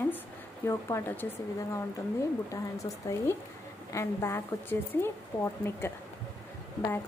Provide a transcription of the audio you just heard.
Hands yoke part వచ్చేసి ఈ విధంగా ఉంటుంది, బుట్ట హ్యాండ్స్ వస్తాయి. అండ్ బ్యాక్ వచ్చేసి పాట్నిక్ బ్యాక్.